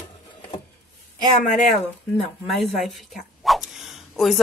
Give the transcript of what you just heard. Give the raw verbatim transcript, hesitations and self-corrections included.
É amarelo? Não, mas vai ficar. Os